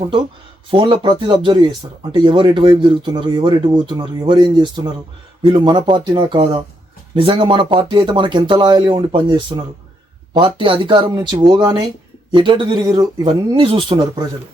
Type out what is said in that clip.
ఫోన్లో ప్రతిదీ అబ్జర్వ్ చేస్తారు. అంటే ఎవరు ఎటువైపు తిరుగుతున్నారు, ఎవరు ఎటు పోతున్నారు, ఎవరు ఏం చేస్తున్నారు, వీళ్ళు మన పార్టీనా కాదా, నిజంగా మన పార్టీ అయితే మనకి ఎంత లాయల్గా ఉండి పనిచేస్తున్నారు, పార్టీ అధికారం నుంచి పోగానే ఎటెటు తిరిగిర్రు, ఇవన్నీ చూస్తున్నారు ప్రజలు.